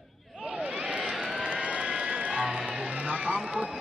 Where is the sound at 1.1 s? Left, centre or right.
Centre.